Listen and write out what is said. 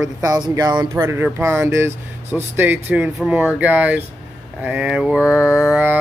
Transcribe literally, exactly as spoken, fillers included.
The thousand gallon predator pond is. So stay tuned for more, guys. And we're uh,